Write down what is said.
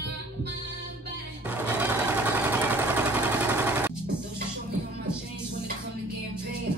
Don't you show me on my chains when it come to getting paid.